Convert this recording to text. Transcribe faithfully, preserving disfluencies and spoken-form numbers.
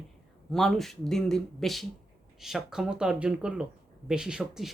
মানুষ দিন দিন বেশি সক্ষমতা অর্জন করলো, বেশি শক্তিশালী।